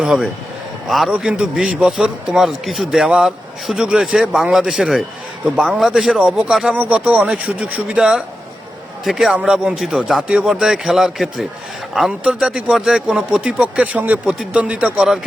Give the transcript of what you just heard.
হবে, আরও কিন্তু 20 বছর তোমার কিছু দেওয়ার সুযোগ রয়েছে বাংলাদেশের হয়ে। তো বাংলাদেশের অবকাঠামোগত অনেক সুযোগ সুবিধা থেকে আমরা বঞ্চিত জাতীয় পর্যায়ে খেলার ক্ষেত্রে। আন্তর্জাতিক পর্যায়ে কোনো প্রতিপক্ষের সঙ্গে প্রতিদ্বন্দ্বিতা করার।